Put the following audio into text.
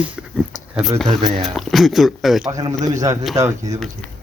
Tabii tabii ya. Dur evet. Bak yanımızda misafir daha bakıyor bakıyor.